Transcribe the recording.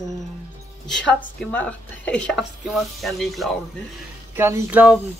Ich hab's gemacht. Ich hab's gemacht. Kann nicht glauben. Kann nicht glauben.